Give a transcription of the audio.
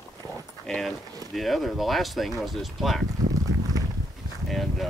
And the last thing was this plaque. And